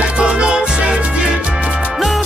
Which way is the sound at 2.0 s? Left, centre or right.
Centre.